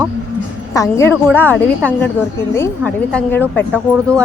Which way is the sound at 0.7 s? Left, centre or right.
Centre.